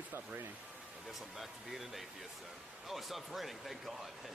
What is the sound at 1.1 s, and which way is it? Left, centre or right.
Speech, centre.